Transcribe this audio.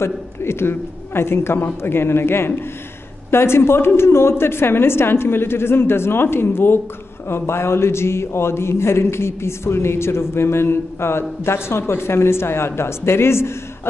But it'll, I think, come up again and again. Now, it's important to note that feminist antimilitarism does not invoke biology or the inherently peaceful nature of women. That's not what feminist IR does. There is a